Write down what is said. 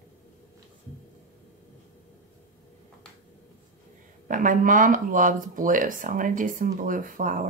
But my mom loves blue, so I'm gonna do some blue flowers.